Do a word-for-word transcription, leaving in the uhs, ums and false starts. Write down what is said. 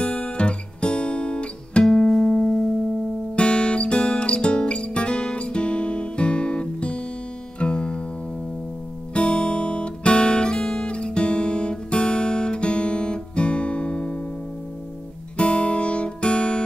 (no speech)